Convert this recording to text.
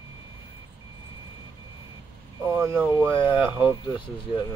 Oh, no way. I hope this is getting